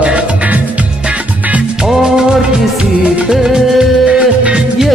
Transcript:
और किसी पे। ये।